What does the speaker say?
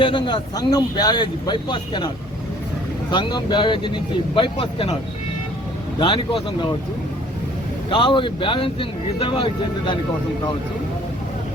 అదేవిధంగా Sangam barrage bypass canal, Sangam barrage నుంచి bypass canal దానికోసం కావచ్చు, కావలి బ్యాలెన్సింగ్ రిజర్వాయర్ చేసే దానికోసం కావచ్చు.